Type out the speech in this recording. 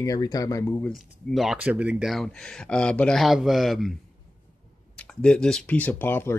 Every time I move, it knocks everything down. But I have this piece of poplar.